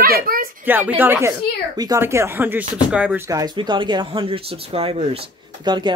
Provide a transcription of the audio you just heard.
We gotta get 100 subscribers, guys. We gotta get 100 subscribers. We gotta get.